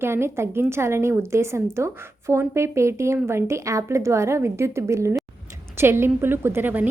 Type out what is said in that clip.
తగ్గించాలనే ఉద్దేశంతో PhonePe, Paytm వంటి యాప్ల ద్వారా విద్యుత్ బిల్లులు చెల్లింపులు కుదరవని.